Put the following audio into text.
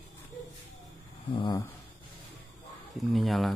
Nah, ini nyala.